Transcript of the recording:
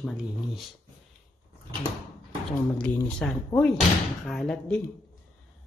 Malinis. So, maglinisan. Uy, makalat din.